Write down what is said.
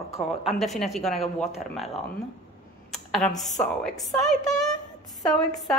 I'm definitely gonna get watermelon. And I'm so excited, so excited.